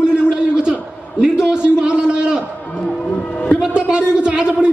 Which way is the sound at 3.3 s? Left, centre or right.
Left.